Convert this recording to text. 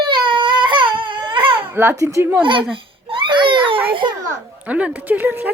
La chin chin mon la. Lun ta chi lun la.